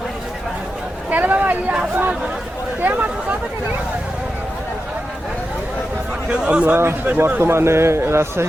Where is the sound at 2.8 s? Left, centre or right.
Right.